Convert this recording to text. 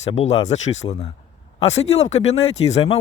Була зачислена, а сиділа в кабінеті і займалася.